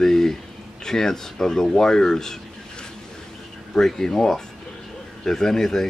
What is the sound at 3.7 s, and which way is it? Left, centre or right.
Speech, centre.